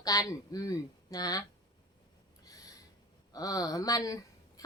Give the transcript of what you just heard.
กัน นะ มัน